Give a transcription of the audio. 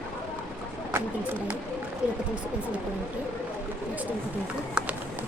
Pens ఉంటాయి. ఇది ఒక పెన్సిల్ పెట్టుకోవడానికి. నెక్స్ట్ ఇంకో పెన్సిల్.